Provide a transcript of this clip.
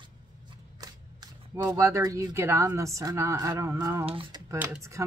Well, whether you get on this or not, I don't know, but it's coming.